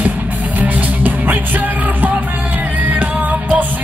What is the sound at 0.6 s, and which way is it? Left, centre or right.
Music, right.